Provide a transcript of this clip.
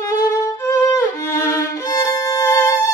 (no speech)